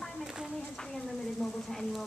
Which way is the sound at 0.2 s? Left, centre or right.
Centre.